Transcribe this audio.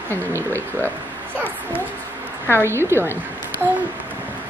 I didn't mean to wake you up. How are you doing?